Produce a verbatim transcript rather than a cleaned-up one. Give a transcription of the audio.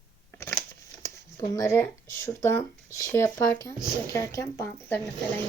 Bunları şuradan şey yaparken, sökerken bantlarını falan.